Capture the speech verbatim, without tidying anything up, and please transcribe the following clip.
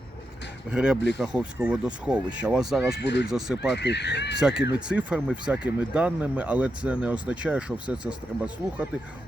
Греблі Каховського водосховища. Вас зараз будуть засипати всякими цифрами, всякими даними, але це не означає, що все це треба слухати.